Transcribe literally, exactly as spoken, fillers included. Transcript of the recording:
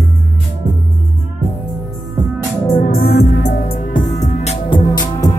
(no speech)